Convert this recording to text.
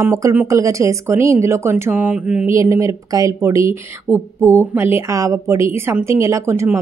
ముక్కలు ముక్కలుగా చేసుకొని ఇందులో కొంచెం ఎండుమిరపకాయల పొడి, ఉప్పు, మళ్ళీ ఆవ పొడి, ఈ సంథింగ్ ఇలా కొంచెం.